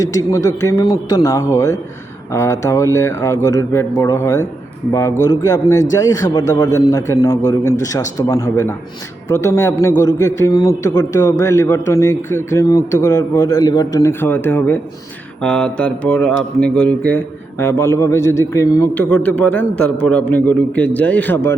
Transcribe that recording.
ঠিকমতো কৃমিমুক্ত না হয় তাহলে গরুর পেট বড় হয় বা গরুকে আপনি যাই খাবার দাবার দেন না কেন গরু কিন্তু স্বাস্থ্যবান হবে না। প্রথমে আপনি গরুকে কৃমিমুক্ত করতে হবে, লিভার টনিক কৃমিমুক্ত করার পর লিভার টনিক খাওয়াতে হবে। তারপর আপনি গরুকে ভালোভাবে যদি কৃমিমুক্ত করতে পারেন, তারপর আপনি গরুকে যাই খাবার।